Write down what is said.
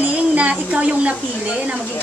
Na ikaw yung napili na maging